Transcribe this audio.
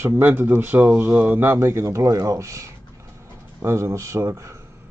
Cemented themselves not making the playoffs. That's going to suck.